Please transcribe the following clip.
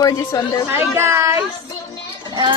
For this wonderful. Hi guys!